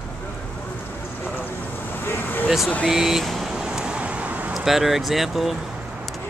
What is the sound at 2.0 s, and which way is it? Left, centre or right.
Vehicle, left.